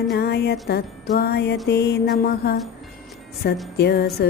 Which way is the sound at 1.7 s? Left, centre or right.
Left.